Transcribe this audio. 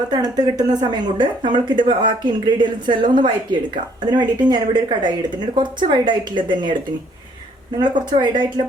തണുത്ത് കിട്ടുന്ന സമയം കൊണ്ട് നമ്മൾക്കിത് ബാക്കി ഇൻഗ്രീഡിയൻസ് എല്ലാം ഒന്ന് വഴറ്റിയെടുക്കാം. അതിന് വേണ്ടിയിട്ട് ഞാനിവിടെ ഒരു കടായി എടുത്തിട്ടുണ്ട്. കുറച്ച് വൈഡായിട്ടുള്ളത് തന്നെ എടുത്തിന്. നിങ്ങൾ കുറച്ച് വൈഡായിട്ടുള്ള